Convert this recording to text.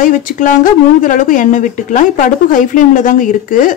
வச்சுக்கலாங்க. மூழ்கிற அளவுக்கு எண்ணெய் விட்டுக்கலாம். இப்போ அடுப்பு ஹை ஃப்ளேமில் தாங்க இருக்கு.